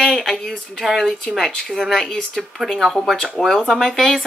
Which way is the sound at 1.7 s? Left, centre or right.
Centre.